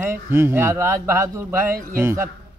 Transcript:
हैं या राज बहादुर भाई, ये सब।